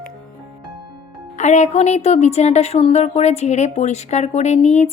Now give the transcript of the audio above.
আর এখন এই তো বিছানাটা সুন্দর করে ঝেড়ে পরিষ্কার করে নিয়েছি।